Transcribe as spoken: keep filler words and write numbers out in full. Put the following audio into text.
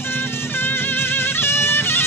(no speech)